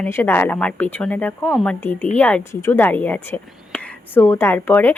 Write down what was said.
এসে দাঁড়ালাম। আর পেছনে দেখো আমার দিদি আর জিজু দাঁড়িয়ে আছে। সো তারপরে।